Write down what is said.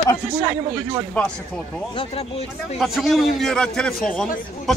А почему я не могу делать ваши фото? Завтра будет стыдно. Почему мне брать телефон?